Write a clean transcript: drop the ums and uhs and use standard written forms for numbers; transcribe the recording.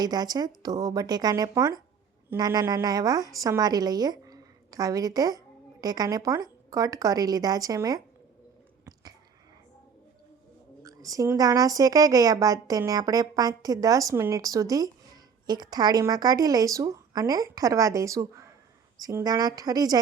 લીધા છે, તો બટેકાને પણ નાના નાના એવા સમારી લઈએ. તો આવી રીતે બટેકાને પણ કટ કરી લીધા છે મેં. સિંગદાણા શેકાઈ ગયા બાદ તેને આપણે 5થી 10 મિનિટ સુધી એક થાળીમાં કાઢી લઈશું અને ઠરવા દઈશું. સિંગદાણા ઠરી જાય.